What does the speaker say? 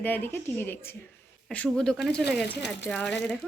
এদিকে টিভি দেখছে, আর শুভ দোকানে চলে গেছে। আর যাওয়ার আগে দেখো।